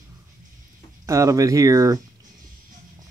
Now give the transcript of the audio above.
out of it here.